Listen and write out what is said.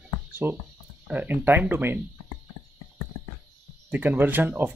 So in time domain, the conversion of